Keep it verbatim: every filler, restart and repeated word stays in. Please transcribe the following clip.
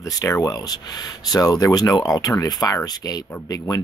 The stairwells. So there was no alternative fire escape or big window.